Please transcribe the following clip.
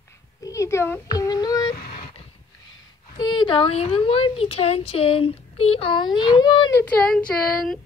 We don't even want detention. We only want attention.